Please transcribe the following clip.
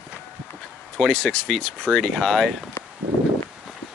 26 feet's pretty high.